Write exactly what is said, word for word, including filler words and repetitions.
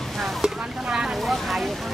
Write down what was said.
ค่ะวันธรรมดาหนูก็ขายอยู่